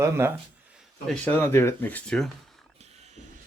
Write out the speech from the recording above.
Eşyalarına devretmek istiyor.